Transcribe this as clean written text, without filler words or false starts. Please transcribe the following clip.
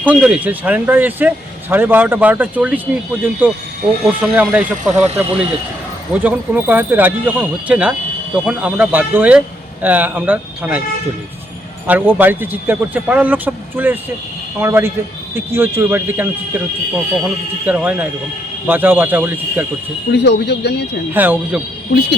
ক্ষণ ধরে সে 9:30টায় এসে 12:30, 12টা 40 মিনিট পর্যন্ত ওর সঙ্গে আমরা এইসব কথাবার্তা বলে যাচ্ছি। ও যখন কোনো কথাতে রাজি যখন হচ্ছে না, তখন আমরা বাধ্য হয়ে আমরা থানায় চলে এসেছি। আর ও বাড়িতে চিৎকার করছে, পাড়ার লোক সব চলে এসছে আমার বাড়িতে, যে কী হচ্ছে ওই বাড়িতে, কেন চিৎকার হচ্ছে, কখনো তো চিৎকার হয় না এরকম, বাঁচাও বাঁচাও বলে চিৎকার করছে। পুলিশে অভিযোগ জানিয়েছেন? হ্যাঁ, অভিযোগ। পুলিশ কি?